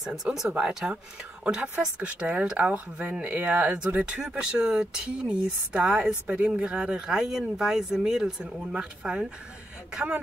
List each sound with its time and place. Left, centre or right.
0.0 s speech: centre
0.6 s speech: centre
7.1 s speech: centre